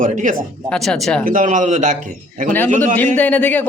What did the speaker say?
করে, ঠিক আছে? আচ্ছা আচ্ছা। কিন্তু আমার মাঝে মাঝে ডাকে। এখন এই মানে এখন তো জন্য ডিম দেয় না দেখে।